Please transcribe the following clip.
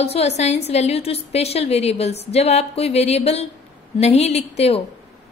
Also assigns value to special variables. जब आप कोई वेरिएबल नहीं लिखते हो।